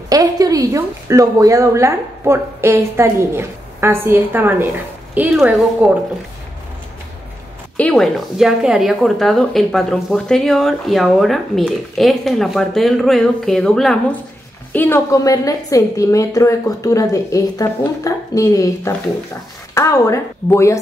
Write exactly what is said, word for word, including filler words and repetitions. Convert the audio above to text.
Este orillo lo voy a doblar por esta línea, así de esta manera, y luego corto. Y bueno, ya quedaría cortado el patrón posterior. Y ahora miren, esta es la parte del ruedo que doblamos y no comerle centímetro de costura de esta punta ni de esta punta. Ahora voy a